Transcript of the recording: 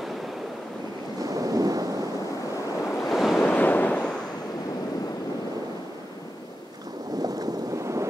(no speech)